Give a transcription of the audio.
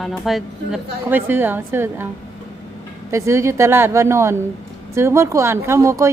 เนาะค่อย เขาไปซื้อเอาซื้อเอา ไปซื้ออยู่ตลาดว่านอน ซื้อหมดกูอ่านข้าวหมกก็